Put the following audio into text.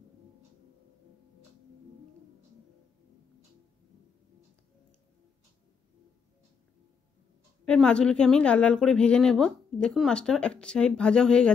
এর মাছগুলোকে আমি লাল লাল করে ভেজে নেব। দেখুন মাছটা এক সাইড ভাজা হয়ে গেছে।